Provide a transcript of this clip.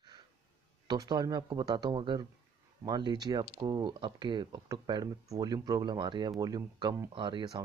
दोस्तों आज मैं आपको बताता हूँ, अगर मान लीजिए आपको आपके ऑक्टोपैड में वॉल्यूम प्रॉब्लम आ रही है, वॉल्यूम कम आ रही है साउंड।